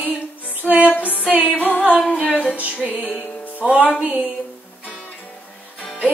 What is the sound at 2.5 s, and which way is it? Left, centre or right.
Music, right.